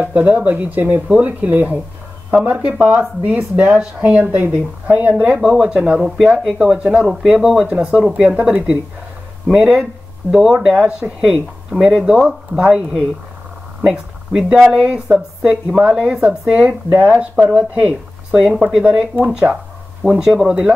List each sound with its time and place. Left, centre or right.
0.0 s speech: right
19.4 s a sound: centre
20.2 s speech: centre